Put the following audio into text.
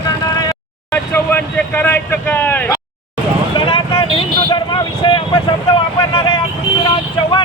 करणाऱ्या चव्हाणचे करायचं काय? सनातन हिंदू धर्माविषयी अपशब्द वापरणाऱ्या या पृथ्वीराज चव्हाण.